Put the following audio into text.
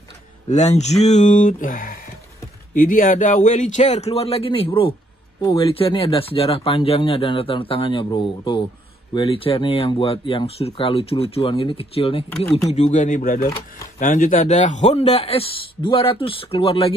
Lanjut. Ini ada Welly Chair keluar lagi nih, bro. Oh, Welly Chair nih ada sejarah panjangnya dan ada tanda tangannya, bro. Tuh, Welly Chair nih yang buat yang suka lucu-lucuan gini, kecil nih. Ini unyu juga nih, brother. Lanjut ada Honda S200 keluar lagi.